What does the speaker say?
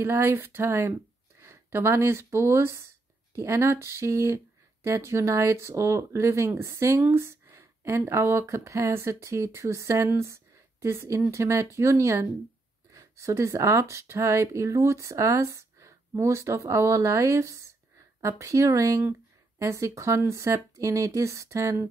Lifetime. The One is both the energy that unites all living things and our capacity to sense this intimate union. So this archetype eludes us most of our lives, appearing as a concept in a distant